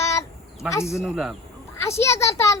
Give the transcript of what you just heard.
আর বাকিগুলো লাভ। 80,000 তার।